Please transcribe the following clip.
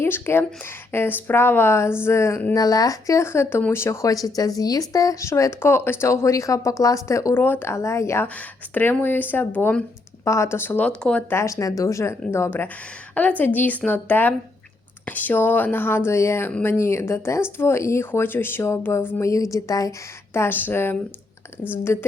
Горішки. Справа з нелегких, тому що хочеться з'їсти швидко ось цього горіха покласти у рот, але я стримуюся, бо багато солодкого теж не дуже добре. Але це дійсно те, що нагадує мені дитинство, і хочу, щоб в моїх дітей теж в дитинстві.